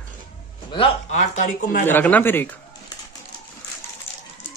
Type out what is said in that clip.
मतलब 8 तारीख को मैं रखना फिर एक।